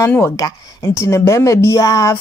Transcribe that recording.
Ne ɔga nti no bɛrima biara.